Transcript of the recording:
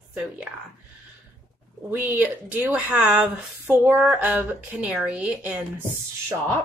So yeah. We do have 4 of Canary in shop.